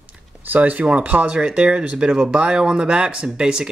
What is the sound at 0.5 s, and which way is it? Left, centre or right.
Speech, right.